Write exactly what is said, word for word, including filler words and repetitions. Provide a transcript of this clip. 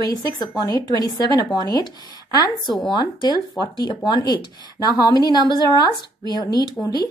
twenty-six upon eight, twenty-seven upon eight, and so on till forty upon eight. Now how many numbers are asked? We need only